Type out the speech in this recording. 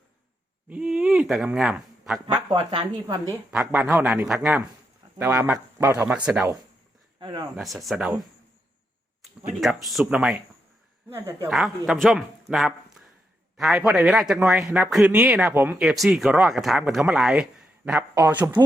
นี่แต่งามๆผัก ผักปลอดสารพิษความดิ ผักบ้านเฮานานี่ผักงาม แต่ว่ามักเบ้าเถามักสะเดา เอาลอง นะสะเดา กินกับซุปหน่อไม้ น่าจะเจียว เอาท่านผู้ชมนะครับทายพ่อได้เวลาจักหน่อยนะครับ คืนนี้นะผม FC ก็รอกระถามกันเข้ามาหลายนะครับอชมพู่